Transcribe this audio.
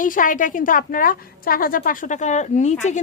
এই শাড়িটা কিন্তু আপনারা 4500 টাকার নিচে।